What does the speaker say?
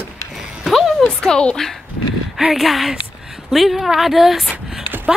Ooh, it's cold. All right, guys, leaving Rhonda's. Bye.